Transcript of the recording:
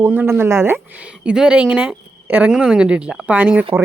പോകുന്നുണ്ടെന്നല്ലാതെ ഇതുവരെ ഇങ്ങനെ ഇറങ്ങുന്നൊന്നും കണ്ടിട്ടില്ല. പാനിങ്ങനെ കുറേ.